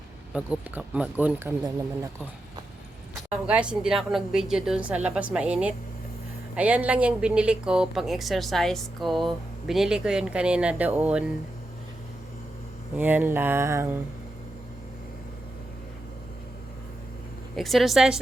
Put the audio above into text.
Mag-on cam na naman ako. Ako guys, hindi na ako nag-video doon sa labas, mainit. Ayan lang yung binili ko, pang exercise ko. Binili ko yun kanina doon. Ayan lang. Exercise.